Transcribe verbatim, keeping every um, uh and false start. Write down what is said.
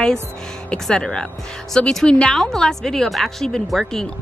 et cetera. So between now and the last video, I've actually been working